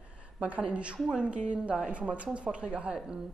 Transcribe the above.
Man kann in die Schulen gehen, da Informationsvorträge halten.